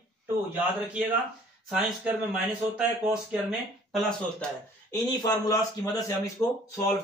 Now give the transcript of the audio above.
2। याद रखिएगा, sine square में माइनस होता है, कॉस स्क्वायर में प्लस होता है। इन्हीं फार्मूलाज की मदद से हम इसको सॉल्व।